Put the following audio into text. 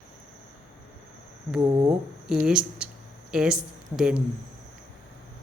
Wo ist es denn?